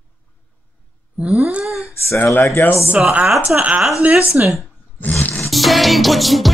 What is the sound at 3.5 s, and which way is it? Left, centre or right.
Speech, right.